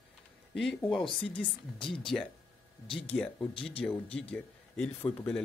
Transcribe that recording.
E o Alcides Ghiggia, ele foi pro Belém.